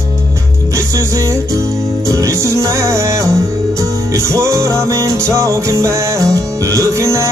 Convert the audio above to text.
This is it, this is now. It's what I've been talking about. Looking at.